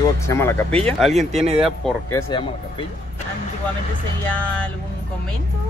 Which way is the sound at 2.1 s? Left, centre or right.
Centre.